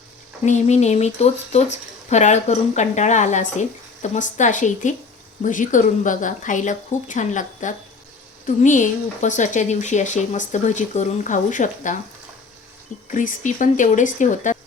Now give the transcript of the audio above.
नेहमी नेहमी तोच तोच फराळ करून कंटाळा आला असेल तर मस्त असे इथे भजी करून बघा, खायला खूप छान लागतात. तुम्ही उपवासाच्या दिवशी असे मस्त भजी करून खाऊ शकता. क्रिस्पी पण तेवढेच ते होतात.